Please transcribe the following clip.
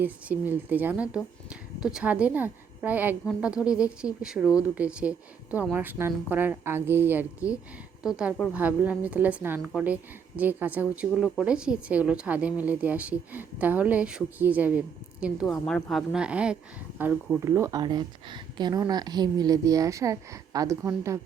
এসছি মিলতে, জানো তো। তো ছাদে না প্রায় 1 ঘন্টা ধরেই দেখছি বেশ রোদ উঠেছে, তো আমার স্নান করার আগেই আর কি। তো তারপর ভাবলাম যে তাহলে স্নান করে যে কাচাকুচিগুলো করেছি সেগুলো ছাদে মেলে দিয়ে আসি, তাহলে শুকিয়ে যাবে। কিন্তু আমার ভাবনা এক আর ঘটলো আর এক। কেননা এই মেলে দিয়ে আসার আধ ঘন্টা।